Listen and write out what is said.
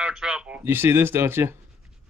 No trouble. You see this, don't you?